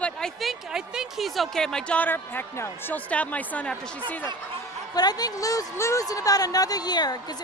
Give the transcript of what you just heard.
But I think he's okay. My daughter, heck no. She'll stab my son after she sees it. But I think Lou's in about another year, because